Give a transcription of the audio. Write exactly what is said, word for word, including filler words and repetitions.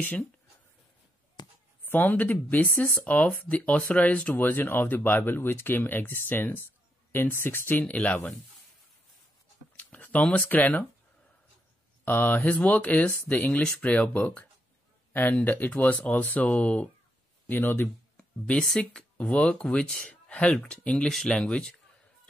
Formed the basis of the authorized version of the Bible, which came existence in sixteen eleven. Thomas Cranmer, uh, his work is the English Prayer Book, and it was also, you know, the basic work which helped English language.